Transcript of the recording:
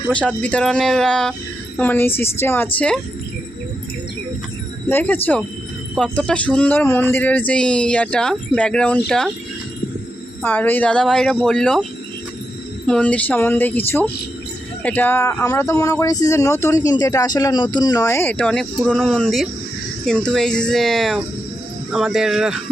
প্রসাদ বিতরণের মানে সিস্টেম আছে। দেখেছো কতটা সুন্দর মন্দিরের যে ইয়াটা, ব্যাকগ্রাউন্ডটা। আর ওই দাদা ভাইরা বলল মন্দির সম্বন্ধে কিছু। এটা আমরা তো মনে করেছি যে নতুন, কিন্তু এটা আসলে নতুন নয়, এটা অনেক পুরনো মন্দির। কিন্তু এই যে আমাদের।